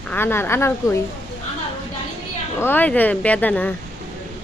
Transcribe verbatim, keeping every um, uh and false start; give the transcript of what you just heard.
আনার আনার কই? ওই যে বেদানা।